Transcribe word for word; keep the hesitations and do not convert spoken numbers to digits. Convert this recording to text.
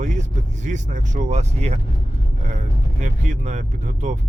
Іспит. Звісно, якщо у вас є е, необхідна підготовка.